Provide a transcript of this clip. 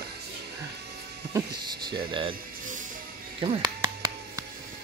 Shithead. Come here.